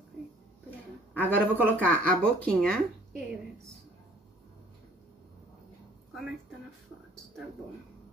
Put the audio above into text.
Agora eu vou colocar a boquinha. Isso. Como é que tá na foto? Tá bom.